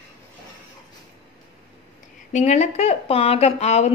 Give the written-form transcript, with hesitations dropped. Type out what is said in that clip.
നിങ്ങൾക്ക് പാകം ആവുന്ന.